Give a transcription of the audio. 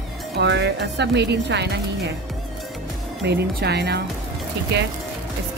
और सब made in China ही है, मेड इन चाइना, ठीक है। इसके।